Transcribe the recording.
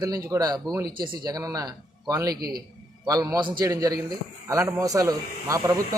నుంచి కూడా భూములు ఇచ్చేసి జగనన్న కాలనీకి వాళ్ళు మోసం చేయడం జరిగింది. అలాంటి మోసాలు మా ప్రభుత్వం.